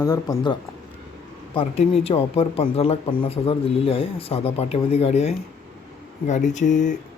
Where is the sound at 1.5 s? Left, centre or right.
Left.